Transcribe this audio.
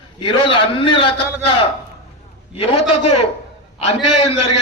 ఈరోజు అన్ని రకాలుగా యువతకు అన్యాయం జరిగే.